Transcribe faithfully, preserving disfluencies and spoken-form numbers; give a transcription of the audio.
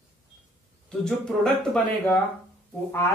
तो जो प्रोडक्ट बनेगा वो आर।